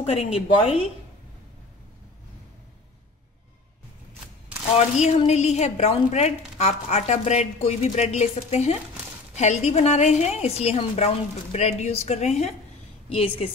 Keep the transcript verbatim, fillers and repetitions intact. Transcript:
करेंगे बॉईल। और ये हमने ली है ब्राउन ब्रेड। आप आटा ब्रेड, कोई भी ब्रेड ले सकते हैं। हेल्दी बना रहे हैं इसलिए हम brown bread use कर रहे हैं। ये इसके।